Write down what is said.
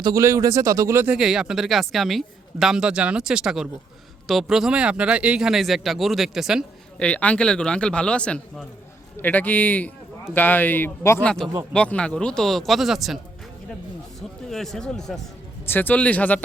যতগুলোই উঠেছে ততগুলো থেকেই আপনাদেরকে আজকে আমি দাম দর জানানোর চেষ্টা করব। তো প্রথমে আপনারা এইখানে যে একটা গরু দেখতেছেন, এই আঙ্কেলের গরু। আঙ্কেল ভালো আছেন? এটা কি গাই বকনা? তো বকনা গরু। তো কত যাচ্ছেন? 46,000।